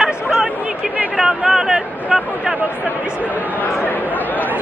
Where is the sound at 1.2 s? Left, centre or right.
Centre.